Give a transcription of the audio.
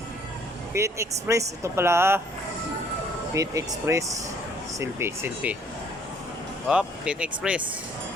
Pit Express, ito pala. Pit Express. Selfie, selfie. Op, Pit Express.